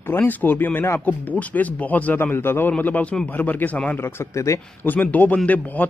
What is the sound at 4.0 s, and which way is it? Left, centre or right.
Speech, left.